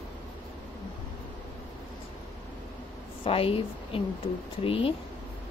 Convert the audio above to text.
5 into 3.